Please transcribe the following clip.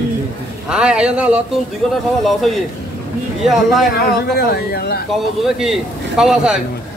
আঁই আইয়ো না, লতুন 2 ঘন্টা সময় লস অইয়ে। ইয়া আল্লাহ, আঁই কবর কি ক্ষমা চাই।